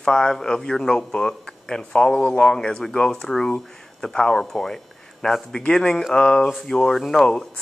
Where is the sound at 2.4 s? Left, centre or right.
Centre.